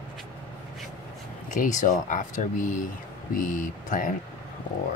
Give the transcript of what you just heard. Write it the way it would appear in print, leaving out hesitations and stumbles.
Okay, so after we plant or